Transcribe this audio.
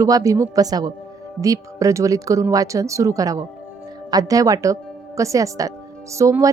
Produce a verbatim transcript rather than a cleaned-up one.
पूर्वाभिमुख बसावं. दीप प्रज्वलित करून वाचन सुरू करावं. अध्याय वाटप कसे असतात? सोमवारी.